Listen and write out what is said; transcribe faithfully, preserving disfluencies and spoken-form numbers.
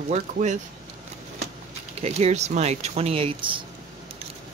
Work with. Okay, here's my twenty-eights.